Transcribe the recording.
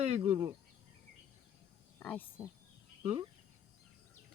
ঘুরবো। আচ্ছা। হুম।